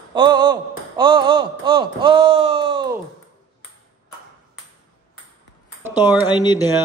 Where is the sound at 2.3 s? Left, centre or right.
Right.